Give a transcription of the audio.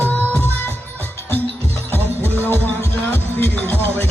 ขอบคุณรางวัลนะครับที่มอบให้